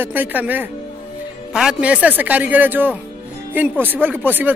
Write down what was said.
इतना ही कम है। भारत में ऐसे ऐसे कारीगर है जो इम्पॉसिबल को पॉसिबल।